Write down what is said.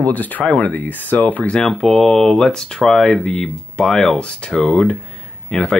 We'll just try one of these. So for example, let's try the Biles Toad. And if I